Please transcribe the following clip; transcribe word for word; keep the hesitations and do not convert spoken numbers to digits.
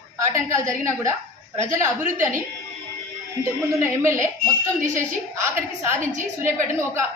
ఆటంకాలు జరిగినా కూడా ప్రజల అభివృద్ధి అని ఇంతకుముందున్న ఎమ్మెల్యే మొత్తం తీసేసి ఆఖరికి సాధించి సూర్యాపేటను ఒక.